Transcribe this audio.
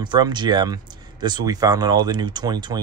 From GM. This will be found on all the new 2020.